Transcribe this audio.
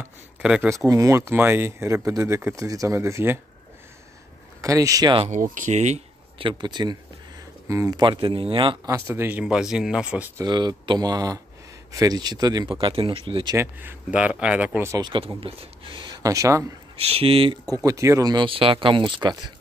care a crescut mult mai repede decât vița mea de vie, care e și ea ok, cel puțin parte din ea. Asta de aici din bazin n-a fost toma fericită, din păcate, nu știu de ce, dar aia de acolo s-a uscat complet. Așa, și cocotierul meu s-a cam uscat.